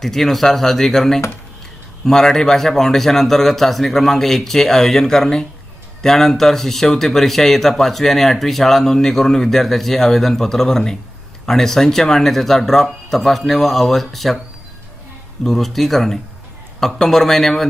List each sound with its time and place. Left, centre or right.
0.0 s speech: centre
15.4 s speech: centre